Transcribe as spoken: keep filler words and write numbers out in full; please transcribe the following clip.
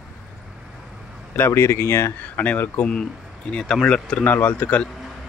எல்லாம் எப்படி இருக்கீங்க? அனைவருக்கும் இனிய தமிழர் திருநாள் வாழ்த்துக்கள்.